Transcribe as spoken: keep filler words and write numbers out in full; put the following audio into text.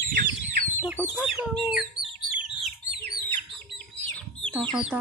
Takaw, takaw. Takaw, takaw.